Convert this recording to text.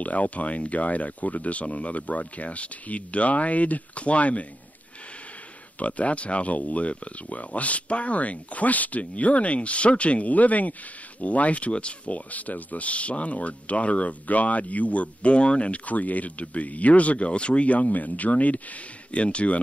Alpine guide. I quoted this on another broadcast. He died climbing. But that's how to live as well. Aspiring, questing, yearning, searching, living life to its fullest as the son or daughter of God you were born and created to be. Years ago, three young men journeyed into an